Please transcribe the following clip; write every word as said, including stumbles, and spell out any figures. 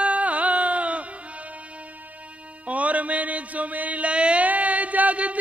और मैंने सुमिर लए जगत।